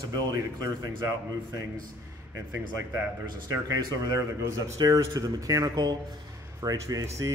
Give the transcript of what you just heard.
Ability to clear things out, move things, and things like that. There's a staircase over there that goes upstairs to the mechanical for HVAC.